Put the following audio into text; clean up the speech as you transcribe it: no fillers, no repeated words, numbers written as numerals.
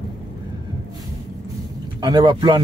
I never planned.